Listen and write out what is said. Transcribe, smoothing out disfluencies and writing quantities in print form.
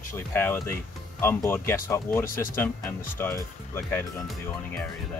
Actually power the onboard gas hot water system and the stove located under the awning area there.